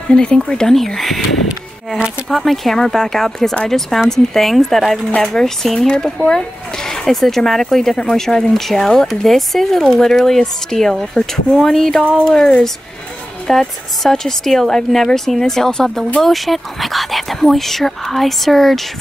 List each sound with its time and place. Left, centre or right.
0.1 s speech: centre
2.2 s speech: centre